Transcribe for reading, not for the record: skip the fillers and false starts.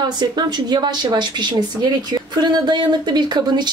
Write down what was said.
Tavsiye etmem çünkü yavaş yavaş pişmesi gerekiyor. Fırına dayanıklı bir kabın